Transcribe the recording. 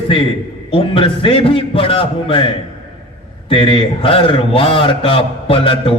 से उम्र से भी बड़ा हूं मैं, तेरे हर वार का पलट।